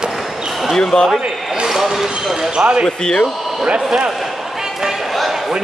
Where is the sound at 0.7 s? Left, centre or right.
Left.